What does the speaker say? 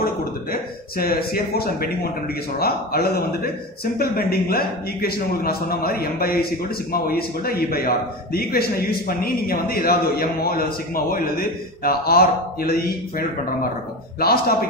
கொடுத்துட்டு shear force and bending moment கண்டுபிடிக்க சொல்லலாம். அல்லது வந்துட்டு சிம்பிள் பெண்டிங்ல ஈக்குவேஷன் உங்களுக்கு நான் சொன்ன மாதிரி M by I equal to sigma Y equal to E by R. இந்த ஈக்குவேஷனை யூஸ் பண்ணி நீங்க வந்து ஏதாவது எம்ஓ அல்லது சிக்மாவோ அல்லது ஆர் அல்லது இ ஃபைண்ட் அவுட் பண்ற மாதிரி இருக்கும். Last topic.